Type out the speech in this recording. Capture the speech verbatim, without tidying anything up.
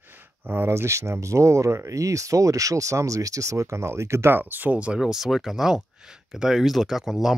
различные обзоры. И Сол решил сам завести свой канал. И когда Сол завел свой канал, когда я увидел, как он ломал